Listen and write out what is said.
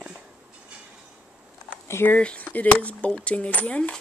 Here it is bolting again.